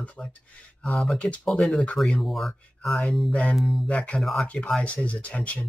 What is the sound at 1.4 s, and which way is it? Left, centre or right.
Speech, centre.